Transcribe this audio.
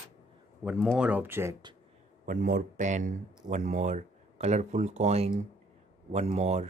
One more object, one more pen, one more colorful coin, one more.